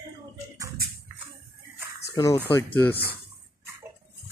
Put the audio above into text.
It's going to look like this.